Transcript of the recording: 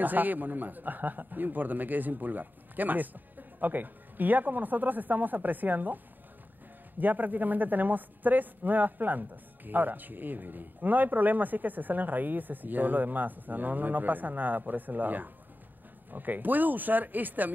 Seguimos nomás. No importa, me quedé sin pulgar. ¿Qué más? Listo. Ok. Y ya como nosotros estamos apreciando, ya prácticamente tenemos tres nuevas plantas. Qué Ahora, chévere. No hay problema si es que se salen raíces y todo lo demás. O sea, no pasa nada por ese lado. Ya. Ok. ¿Puedo usar esta